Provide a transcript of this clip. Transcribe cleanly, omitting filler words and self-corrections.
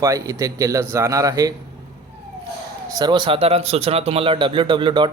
इथे केलं जाणार आहे. सर्वसाधारण सूचना तुम्हाला ww.